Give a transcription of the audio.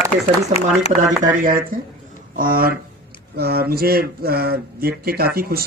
के सभी सम्मानित पदाधिकारी आए थे और मुझे देख के काफ़ी खुशी।